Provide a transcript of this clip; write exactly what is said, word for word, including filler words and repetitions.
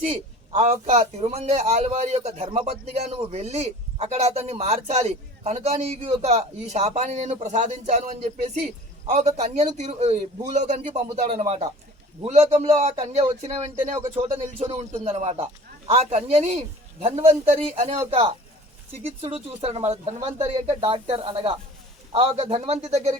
ఆ యొక్క తిరుమంగై ఆళ్వారి యొక్క ధర్మపత్నిగా నువ్వు వెళ్ళి అక్కడ అతన్ని మార్చాలి, కనుక నీకు యొక్క ఈ శాపాన్ని నేను ప్రసాదించాను అని చెప్పేసి ఆ యొక్క కన్యను తిరు భూలోకానికి పంపుతాడనమాట. భూలోకంలో ఆ కన్య వచ్చిన వెంటనే ఒక చోట నిల్చొని ఉంటుందన్నమాట. ఆ కన్యని ధన్వంతరి అనే ఒక చికిత్సుడు చూస్తాడనమాట. ధన్వంతరి అంటే డాక్టర్ అనగా. ఆ ఒక ధన్వంతి దగ్గరికి.